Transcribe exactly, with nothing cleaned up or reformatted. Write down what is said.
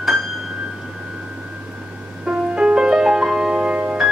(no speech)